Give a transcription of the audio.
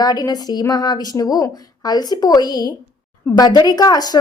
శ్రీ మహావిష్ణువు అలసిపోయి బదరికా.